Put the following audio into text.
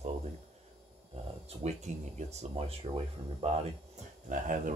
Clothing. It's wicking, it gets the moisture away from your body, and I highly